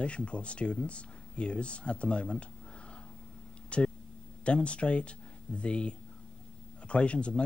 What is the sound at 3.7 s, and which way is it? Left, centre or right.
Speech, left.